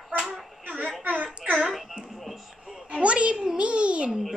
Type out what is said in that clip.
What do you mean?